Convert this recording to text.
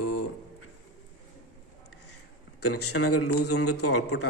तो कनेक्शन अगर लूज होंगे तो आउटपुट।